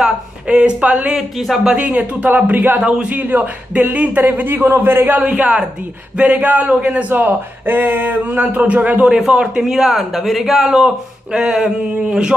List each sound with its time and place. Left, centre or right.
0.0 s speech: right
1.1 s a man's voice: centre
1.8 s a man's voice: right
2.8 s speech: centre
3.1 s a man's voice: right
5.1 s a man's voice: right
7.1 s a man's voice: right
9.0 s speech: centre